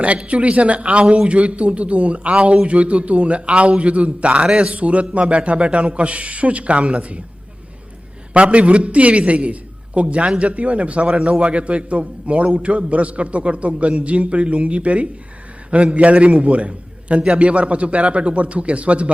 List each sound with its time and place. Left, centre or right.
0.0 s a man's voice: right
4.4 s a man's voice: centre
4.7 s a man's voice: right
8.3 s a man's voice: right